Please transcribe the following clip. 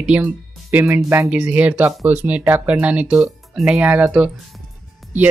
Paytm payment bank is here, तो आपको उसमें टैप करना, नहीं तो नहीं आएगा। तो।